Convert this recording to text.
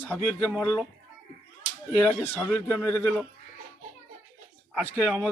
সাবিরকে মারলো, এর আগে সাবিরকে মেরে দিল, আজকে আমাদের।